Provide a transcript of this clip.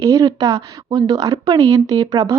ಏರುತ್ತಾ ಒಂದು ಅರ್ಪಣೆಯಂತೆ.